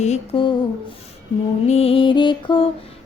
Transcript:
থেকো, মনে রেখো।